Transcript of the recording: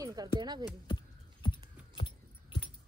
कर देना फिर।